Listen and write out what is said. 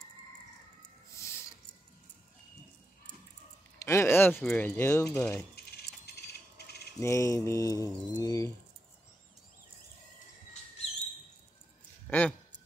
I don't know what else we're gonna do, but maybe I don't know.